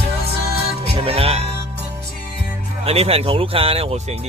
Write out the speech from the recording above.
ใช่ไหมฮะ อันนี้แผ่นของลูกค้านะโอ้โหเสียงดี